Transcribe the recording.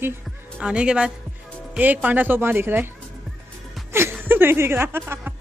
आने के बाद एक पांडा सोप वहाँ दिख रहा है। नहीं दिख रहा।